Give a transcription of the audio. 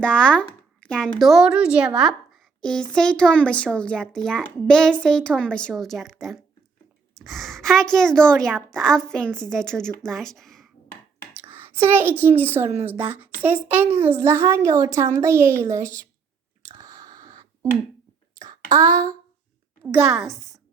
Da yani doğru cevap Seyit Onbaşı olacaktı. Yani B Seyit Onbaşı olacaktı. Herkes doğru yaptı. Aferin size çocuklar. Sıra ikinci sorumuzda. Ses en hızlı hangi ortamda yayılır? A. Gaz.